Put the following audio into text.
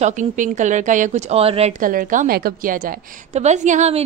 Shocking pink colour का या कुछ और रेड कलर का मेकअप किया जाए। तो बस यहाँ मेरी।